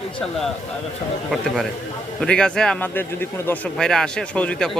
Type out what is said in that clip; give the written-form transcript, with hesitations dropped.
ইনশাল্লাহ ব্যবসা করতে পারে। তো ঠিক আছে, আমাদের যদি কোনো দর্শক ভাইরা আসে সহযোগিতা।